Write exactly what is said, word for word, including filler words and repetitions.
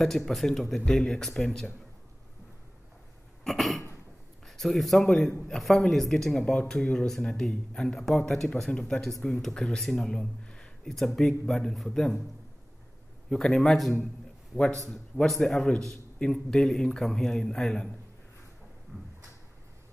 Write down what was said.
thirty percent of the daily expenditure. So if somebody, a family is getting about two euros in a day, and about thirty percent of that is going to kerosene alone, it's a big burden for them. You can imagine what's, what's the average in daily income here in Ireland.